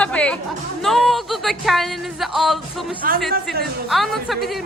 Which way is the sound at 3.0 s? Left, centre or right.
Right.